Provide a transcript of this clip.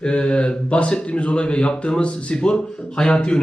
Bahsettiğimiz olay ve yaptığımız spor hayati